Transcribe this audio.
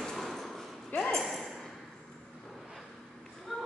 Good.